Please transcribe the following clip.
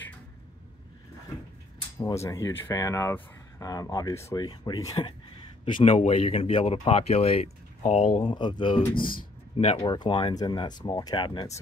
I wasn't a huge fan of. Obviously, what do you? There's no way you're going to be able to populate all of those network lines in that small cabinet.